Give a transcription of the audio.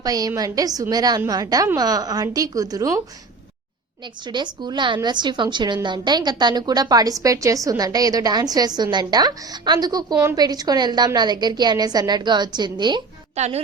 ఏమంటే సుమేరా అనమాట, మా ఆంటీ కూతురు. నెక్స్ట్ డే స్కూల్లో యానివర్సరీ ఫంక్షన్ ఉందంట. ఇంకా తను కూడా పార్టిసిపేట్ చేస్తుందంట, ఏదో డాన్స్ వేస్తుందంట. అందుకు కోన్ పెట్టించుకొని వెళ్దాం నా దగ్గరికి అనేసి అన్నట్టుగా వచ్చింది. తను.